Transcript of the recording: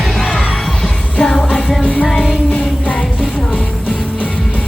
เราอาจจะไม่มีใครชื่นชม